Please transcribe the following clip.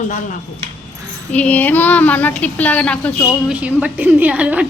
ఉండాలి నాకు. ఏమో మన ట్రిప్ లాగా నాకు సో విషయం పట్టింది, అది.